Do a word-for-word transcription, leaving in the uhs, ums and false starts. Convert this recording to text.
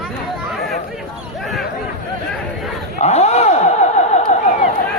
ఆ!